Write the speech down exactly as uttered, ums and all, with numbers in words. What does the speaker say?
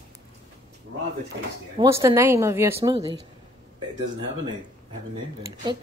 Rather tasty. What's the name of your smoothie? It doesn't have a name. I haven't named it.